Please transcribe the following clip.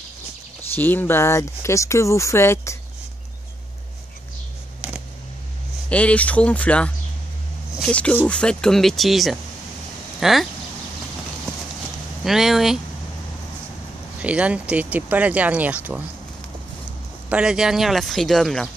Simbad, qu'est-ce que vous faites? Et les schtroumpfs, là? Qu'est-ce que vous faites comme bêtise? Hein? Oui, oui. Freedom, t'es pas la dernière, toi. Pas la dernière, la Freedom, là.